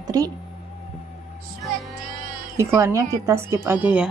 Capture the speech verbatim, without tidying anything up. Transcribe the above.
Iklannya kita skip aja ya.